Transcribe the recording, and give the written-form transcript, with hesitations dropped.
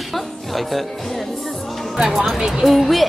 You like that? Yeah, this is Ooh,